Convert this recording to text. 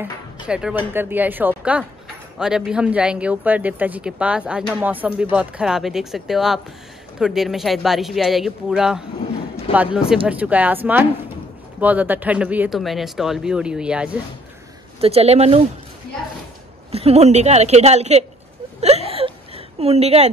Shutter बंद कर दिया है शॉप का और अभी हम जाएंगे ऊपर देवता जी के पास। आज ना मौसम भी बहुत ख़राब है, देख सकते हो आप, थोड़ी देर में शायद बारिश भी आ जाएगी। पूरा बादलों से भर चुका है आसमान, बहुत ज़्यादा ठंड भी है, तो मैंने स्टॉल भी ओढ़ी हुई है आज। तो चले मनु, मुंडी कहाँ रखे डाल के, मुंडी कहाँ है?